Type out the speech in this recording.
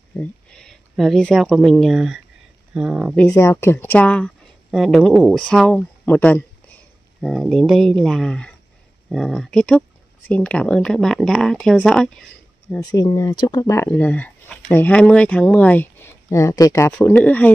Đấy. Và video của mình, video kiểm tra đống ủ sau một tuần, đến đây là kết thúc. Xin cảm ơn các bạn đã theo dõi. Xin chúc các bạn ngày 20 tháng 10, kể cả phụ nữ hay.